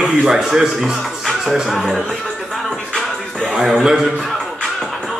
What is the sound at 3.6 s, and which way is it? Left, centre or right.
Speech, centre.